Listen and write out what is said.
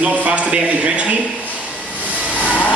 Not fussed about me drenching him.